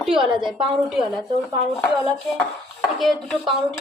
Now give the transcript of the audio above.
রুটিওয়ালা যায়, পাউরুটিওয়ালা। তো পাউরুটিওয়ালাকে থেকে দুটো পাউরুটি।